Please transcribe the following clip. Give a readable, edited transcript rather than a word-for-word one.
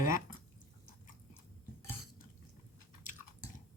แล้ว